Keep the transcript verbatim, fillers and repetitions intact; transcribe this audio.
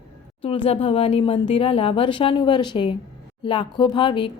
तुळजाभवानी मंदिराला वर्षानुवर्षे लाखो भाविक.